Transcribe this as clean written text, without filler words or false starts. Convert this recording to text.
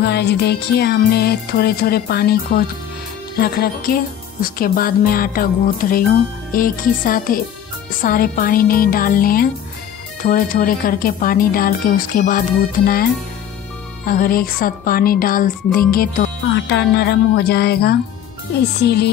Guys देखिए, हमने थोड़े थोड़े पानी को रख रख के उसके बाद मैं आटा गूँथ रही हूँ। एक ही साथ सारे पानी नहीं डालने हैं, थोड़े थोड़े करके पानी डाल के उसके बाद गूँथना है। अगर एक साथ पानी डाल देंगे तो आटा नरम हो जाएगा, इसीलिए।